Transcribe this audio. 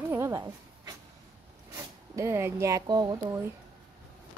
Các bạn. Đây là nhà cô của tôi.